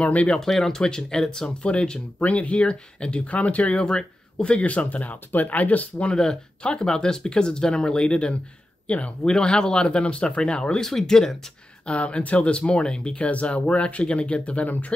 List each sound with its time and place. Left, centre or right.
0.0 s speech: left
0.4 s speech: centre; by 6.0 s left
6.0 s speech: left
9.2 s speech: centre
10.8 s speech: centre
11.9 s speech: left